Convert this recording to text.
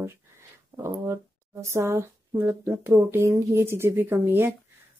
और थोड़ा सा मतलब प्रोटीन ये चीज़ें भी कमी है।